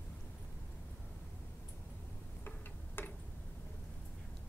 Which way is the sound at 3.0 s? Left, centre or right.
Left.